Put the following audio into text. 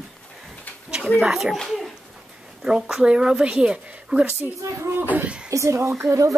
Check in the bathroom. They're all clear over here. We gotta see. Is it all good over?